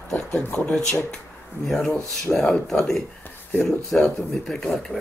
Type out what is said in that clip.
Tak ten koneček mě rozšlehal tady ty ruce a to mi tekla krev.